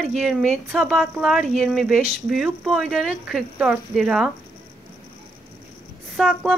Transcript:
20, tabaklar 25, büyük boyları 44 lira. Saklama.